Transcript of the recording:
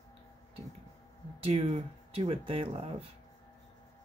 Do what they love.